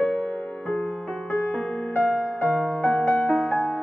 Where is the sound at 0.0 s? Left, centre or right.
Left.